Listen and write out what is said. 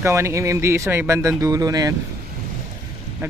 Kawaning MMDA sa may bandang dulo na yan.